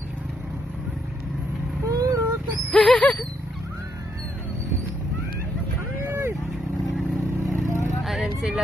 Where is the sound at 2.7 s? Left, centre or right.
Centre.